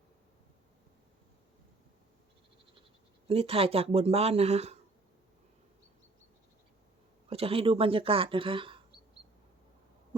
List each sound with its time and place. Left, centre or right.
3.2 s speech: right
7.3 s speech: right